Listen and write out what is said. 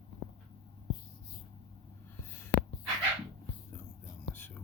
Так, де у нас?